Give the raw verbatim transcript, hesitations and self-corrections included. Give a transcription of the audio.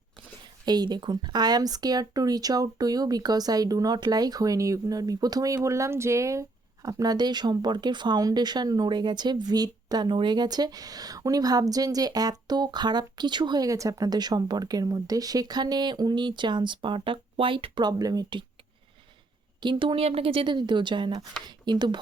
এই দেখুন, "I am scared to reach out to you because I do not like when you ignore me." প্রথমেই বললাম যে আপনাদের সম্পর্কের ফাউন্ডেশন নড়ে গেছে, ভিতটা নড়ে গেছে। উনি ভাবছেন যে এত খারাপ কিছু হয়ে গেছে আপনাদের সম্পর্কের মধ্যে, সেখানে উনি চান্স পাওয়াটা কোয়াইট প্রবলেমেটিক। কিন্তু উনি আপনাকে যেতে দিতেও চায় না, কিন্তু।